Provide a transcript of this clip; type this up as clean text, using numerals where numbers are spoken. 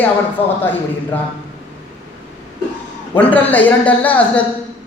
அவன் வஃபாத்தாகி விடுகின்றான். ஒன்றல்ல இரண்டல்ல, ஹஸ்ரத்.